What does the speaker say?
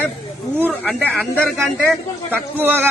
Poor అంటే అందరికంటే తక్కువగా.